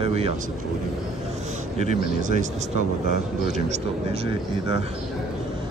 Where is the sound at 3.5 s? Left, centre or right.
Right.